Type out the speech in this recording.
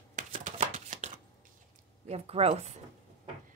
We have growth.